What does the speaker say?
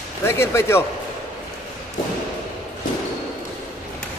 Take it, Peťo.